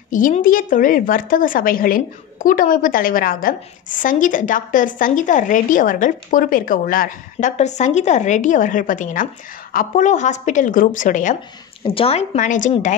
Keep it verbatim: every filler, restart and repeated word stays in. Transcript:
இந்திய தொழில் வர்த்தக சபைகளின் கூட்டமைப்பு தலைவராக சங்கீதா டாக்டர் சங்கீதா ரெட்டி அவர்கள் பொறுப்பேற்க உள்ளார். டாக்டர் சங்கீதா ரெட்டி அவர்கள் பார்த்தீங்கன்னா அப்போலோ ஹாஸ்பிட்டல் குரூப்ஸுடைய ஜாயிண்ட் மேனேஜிங்.